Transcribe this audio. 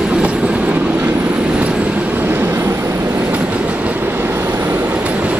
(no speech)